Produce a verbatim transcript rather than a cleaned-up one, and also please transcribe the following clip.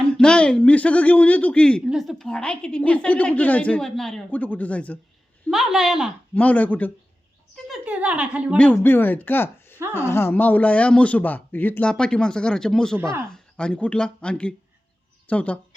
नाही, मी सगळं घेऊन येतो की. नुसतं फोडाय किती मी सगळं कु- कुठं कुठं जायचंय? केलंय निवड नारळ. कुठं कुठं जायचं? मावला याला. मावलाय कुठं? तिथं ते झाडाखाली. बिव बिव आहेत का? हा. हा, मावला या मोसोबा, इथला पाठीमागचा घराच्या मोसोबा. हा. आणि कुठला आणखी चौथा?